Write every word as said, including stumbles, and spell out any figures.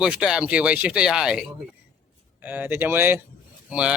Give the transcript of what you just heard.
गोष्ट आहे आमची वैशिष्ट्य ह्या आहे. अं, त्याच्यामुळे म-